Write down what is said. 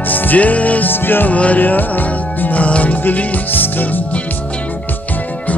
Здесь говорят на английском.